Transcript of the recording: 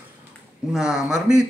Una marmitta.